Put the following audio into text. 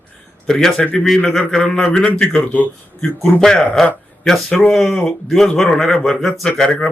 तर यासाठी मी नगरकरांना विनंती करतो की कृपया या सर्व दिवसभर होणाऱ्या भरगच्च कार्यक्रम.